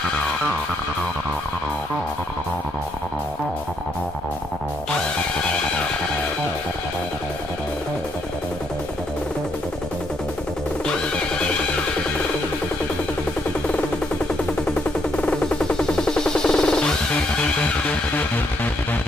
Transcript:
(no speech)